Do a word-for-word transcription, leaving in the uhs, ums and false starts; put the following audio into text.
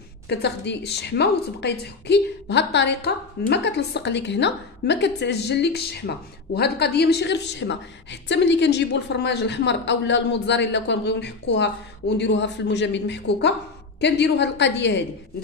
كتاخدي الشحمه وتبقاي تحكي بهاد الطريقة، ما كتلصق لك هنا، ما كتعجل لك الشحمه. وهاد القضية ماشي غير في الشحمه، حتى ملي كنجيبوا الفرماج الأحمر اولا الموتزاريلا كنبغيو نحكوها ونديروها في المجمد محكوكه، كنديروا هاد القضية هادي.